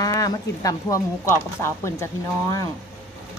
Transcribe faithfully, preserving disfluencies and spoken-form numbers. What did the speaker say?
มากินตำทั่วหมูกรอบกับสาวเปิ่นจ้ะพี่น้อง